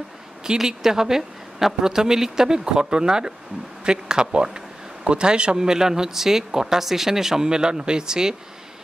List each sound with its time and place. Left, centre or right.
0.7 s a woman's voice: centre
5.6 s speech: centre